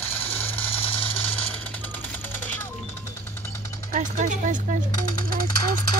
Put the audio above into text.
Qaç, qaç, qaç, qaç, qaç, qaç, qaç.